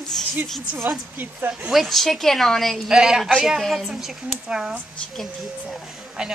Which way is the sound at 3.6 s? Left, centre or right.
Centre.